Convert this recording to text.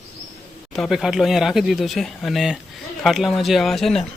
તો આપણે ખાટલો અહીંયા રાખી દીધો છે અને ખાટલામાં જે આ છે ને.